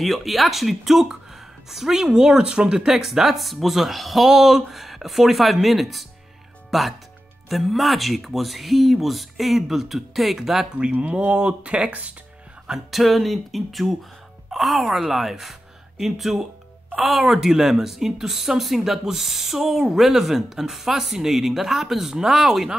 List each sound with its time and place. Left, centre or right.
0.0 s speech: centre
10.7 s speech: right
12.6 s speech: centre